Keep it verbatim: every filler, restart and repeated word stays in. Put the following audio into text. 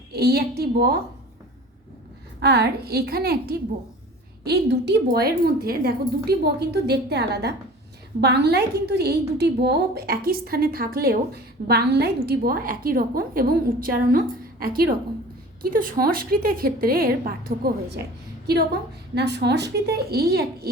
এই একটি ব আর এখানে একটি ব। এই দুটি বয়ের মধ্যে দেখো, দুটি ব কিন্তু দেখতে আলাদা। বাংলায় কিন্তু এই দুটি ব একই স্থানে থাকলেও বাংলায় দুটি ব একই রকম এবং উচ্চারণও একই রকম, কিন্তু সংস্কৃতের ক্ষেত্রে এর পার্থক্য হয়ে যায়। কীরকম না, সংস্কৃতে এই এক।